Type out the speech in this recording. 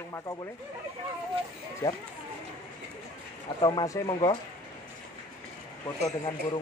Makau boleh? Siap. Atau Mase monggo. Foto dengan burung.